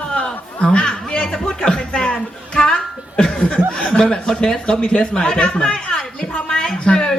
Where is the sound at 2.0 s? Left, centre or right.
Left.